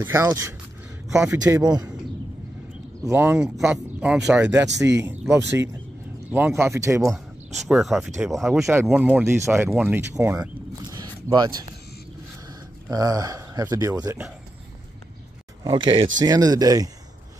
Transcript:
The couch, coffee table, long coffee, oh, I'm sorry, that's the love seat, long coffee table, square coffee table. I wish I had one more of these so I had one in each corner, but I have to deal with it. Okay, it's the end of the day.